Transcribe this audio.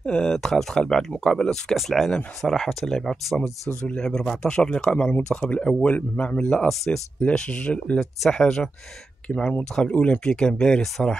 دخل بعد المقابلات في كأس العالم. صراحة اللاعب عبد الصمد الزلزولي لعب 14 لقاء مع المنتخب الأول، ما عمل لا assist لا سجل لا حتى حاجة. كي مع المنتخب الأولمبي كان بارز صراحة.